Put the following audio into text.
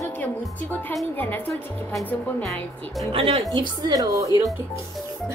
이렇게 묻히고 다니잖아. 솔직히 방송 보면 알지. 아니면 입술로 이렇게.